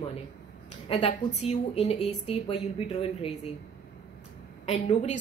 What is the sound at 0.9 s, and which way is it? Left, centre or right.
A woman's voice, left.